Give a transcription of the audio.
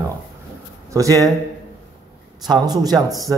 首先，常数项。